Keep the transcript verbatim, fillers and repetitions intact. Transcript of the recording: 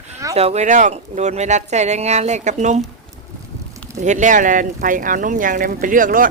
สองไอ้น้องโดนเวลาใช้แรงงานแลกกับนม เฮ็ดแล้วแหละไผเอานมอย่างไรมันไปเลือกรถ